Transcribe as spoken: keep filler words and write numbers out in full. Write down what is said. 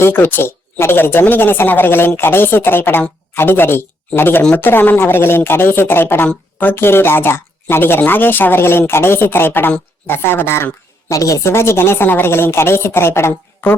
தீக்குச்சி. நடிகர் ஜெமினி கணேசன் அவர்களின் கடைசி திரைப்படம் அடிதடி. நடிகர் முத்துராமன் அவர்களின் கடைசி திரைப்படம் போக்கிரி ராஜா. நடிகர் நாகேஷ் அவர்களின் கடைசி திரைப்படம் தசாவதாரம். நடிகர் சிவாஜி கணேசன் அவர்களின் கடைசி திரைப்படம் பூ.